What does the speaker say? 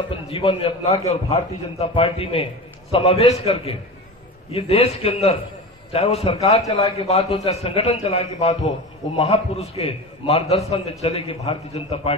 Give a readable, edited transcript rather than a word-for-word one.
अपन जीवन में अपना के और भारतीय जनता पार्टी में समावेश करके ये देश के अंदर चाहे वो सरकार चलाए के बात हो, चाहे संगठन चलाए के बात हो, वो महापुरुष के मार्गदर्शन में चले के भारतीय जनता पार्टी।